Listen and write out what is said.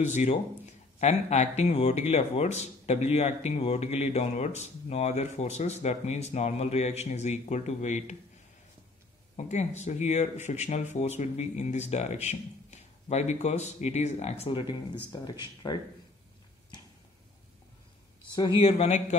0, N acting vertically upwards, W acting vertically downwards, no other forces. That means normal reaction is equal to weight. Okay, so here frictional force will be in this direction. Why? Because it is accelerating in this direction, right? So here when I